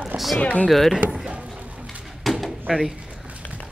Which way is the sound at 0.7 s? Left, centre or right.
Centre.